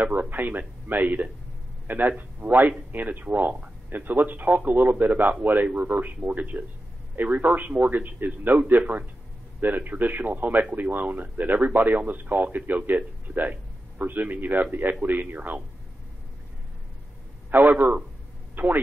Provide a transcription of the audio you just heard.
Ever a payment made, and that's right and it's wrong. And so let's talk a little bit about what a reverse mortgage is. A reverse mortgage is no different than a traditional home equity loan that everybody on this call could go get today, presuming you have the equity in your home. However, 20